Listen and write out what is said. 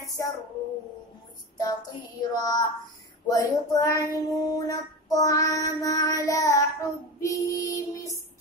شره مستطيرا. ويطعمون الطعام على حبه.